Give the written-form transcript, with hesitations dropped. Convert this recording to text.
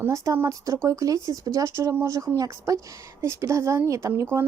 Вона стала мати такої клітці, сподівалася, що може хом'як спить десь під газанітом, нікого.